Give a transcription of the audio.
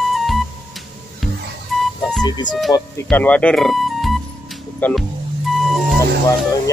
Masih di spot ikan wader. Ikan wadernya.